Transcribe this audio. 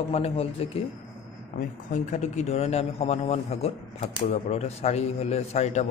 মানে হ'ল যে কি আমি সংখ্যাটো কি ধৰণে আমি সমান সমান ভাগত ভাগ কৰিব পাৰোঁ। অৰ্থাৎ 4 হ'লে চাৰিটা।